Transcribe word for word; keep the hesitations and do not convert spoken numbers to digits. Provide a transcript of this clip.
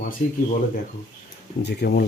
মাসি কি বলে দেখো যে কেমন।